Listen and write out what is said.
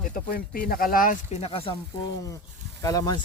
Ito po yung pinakalas, pinakasampung kalamansi.